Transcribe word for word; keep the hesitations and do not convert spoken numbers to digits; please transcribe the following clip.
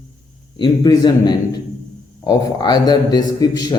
Imprisonment of either description.